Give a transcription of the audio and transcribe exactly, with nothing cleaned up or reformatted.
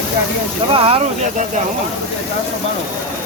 સારું છે દાદા હું. ચારસો બાણું.